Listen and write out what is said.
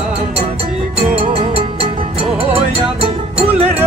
মাঝি গো, ওই আমি ফুলের।